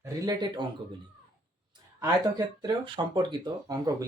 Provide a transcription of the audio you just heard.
Related অঙ্কগুলি, আয়তক্ষেত্র সম্পর্কিত অঙ্কগুলি।